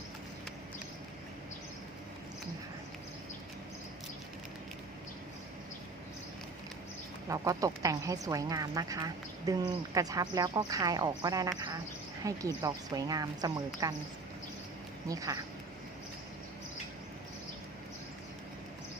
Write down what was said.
นี่ค่ะ เราก็ตกแต่งให้สวยงามนะคะ ดึงกระชับแล้วก็คลายออกก็ได้นะคะ ให้กลีบดอกสวยงามเสมอกัน นี่ค่ะ